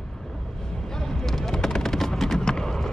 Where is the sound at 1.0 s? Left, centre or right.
Centre.